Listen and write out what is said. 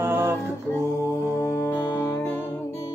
Of the poor.